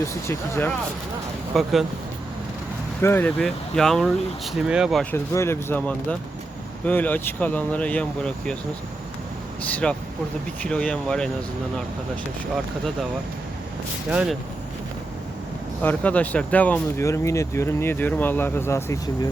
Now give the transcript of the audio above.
Videosu çekeceğim. Bakın böyle bir yağmur içlemeye başladı. Böyle bir zamanda böyle açık alanlara yem bırakıyorsunuz. İsraf. Burada 1 kilo yem var en azından arkadaşlar. Şu arkada da var. Yani arkadaşlar devamlı diyorum, yine diyorum, niye diyorum, Allah rızası için diyorum.